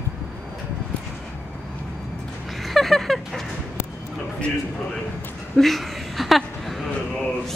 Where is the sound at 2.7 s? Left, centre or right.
Centre.